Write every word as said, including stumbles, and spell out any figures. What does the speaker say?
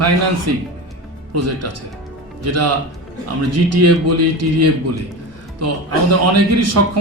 Financing project আছে, যেটা আমরা জিটিএফ বলি, টিডিএফ বলি। তো আমাদের অনেকেরই সক্ষম।